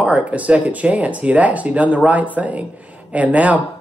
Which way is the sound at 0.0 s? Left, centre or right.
Right.